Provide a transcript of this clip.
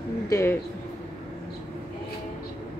Hindi.